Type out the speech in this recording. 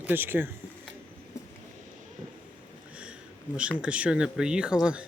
Машинка щойно приїхала.